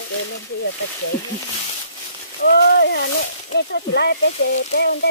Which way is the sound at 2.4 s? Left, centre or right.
Left.